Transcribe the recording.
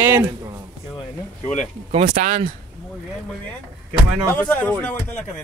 Qué bueno. ¿Qué huele? ¿Cómo están? Muy bien, muy bien. Qué bueno. Vamos a darnos una vuelta en la camioneta.